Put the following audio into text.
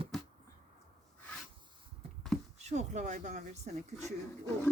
Şu oklavayı bana versene küçük. O.